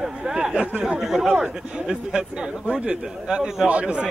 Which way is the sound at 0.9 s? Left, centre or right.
Centre.